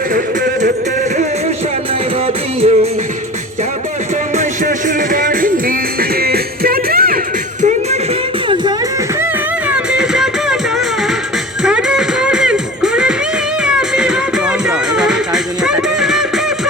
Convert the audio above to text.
আমরা এভাবে চারিজনিয়া থাকে।